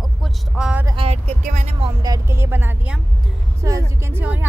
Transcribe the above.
कुछ और ऐड करके मैंने मॉम डैड के लिए बना दिया। So as you can see, और।